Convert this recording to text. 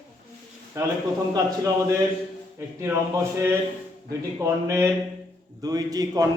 তাহলে প্রথম কাজ ছিল আমাদের একটি রম্বসের দুইটি কর্ণের।